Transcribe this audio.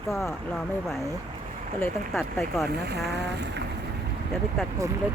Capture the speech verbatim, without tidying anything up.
ก็รอไม่ไหว ก็เลยต้องตัดไปก่อนนะคะ เดี๋ยวไปตัดผมแล้ว